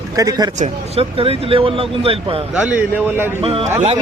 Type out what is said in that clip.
कधी खर्च? शेतकऱ्याची लेवल लागून जाईल पहा. झाली लेवल लागली.